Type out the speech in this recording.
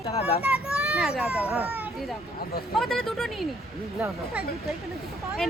না, দাও দাও, দিয়ে দাও। বাবা, তাহলে দুটো নিয়ে নি। কোথায় দুটো? এখানে দুটো পাওয়া।